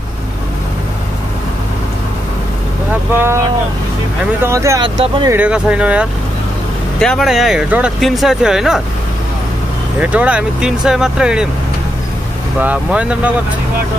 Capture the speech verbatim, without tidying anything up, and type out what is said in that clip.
बाबा हामी त अझै आधा पनि हिँडेका छैनौँ यार। त्यहाँबाट यहाँ हेटौँडा तिन सय थियो होइन, हेटौँडा हामी तिन सय मात्र हिँड्यौँ। बा महेन्द्रनगर।